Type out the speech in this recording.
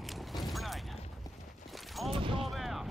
Grenade. Molotov out.